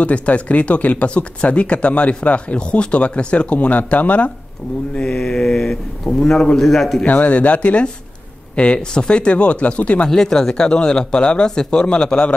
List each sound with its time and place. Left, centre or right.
0.0 s speech: left
4.9 s speech: centre
7.1 s speech: left
10.0 s speech: centre